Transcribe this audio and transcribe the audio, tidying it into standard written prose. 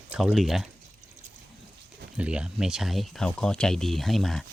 เขาเหลือไม่ใช้เขาก็ใจดีให้มา